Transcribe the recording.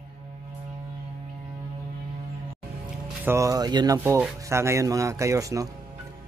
So, yun lang po sa ngayon mga kayors, no.